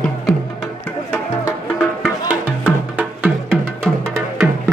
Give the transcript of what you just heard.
(no speech)